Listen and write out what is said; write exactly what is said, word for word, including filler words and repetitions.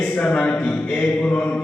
Square মানে কি? এ গুণন।